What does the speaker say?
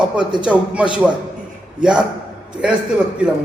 त्याच्या हुकमाशिवाय या त्रयस्थ व्यक्तीला.